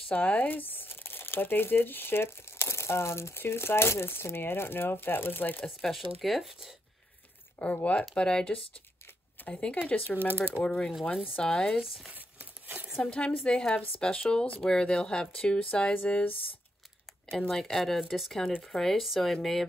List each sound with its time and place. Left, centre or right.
0.1 s speech: left
5.8 s speech: centre
7.5 s speech: left
9.8 s speech: left
10.6 s speech: centre
12.1 s crumpling: right
13.0 s speech: left
17.5 s speech: centre
18.7 s speech: centre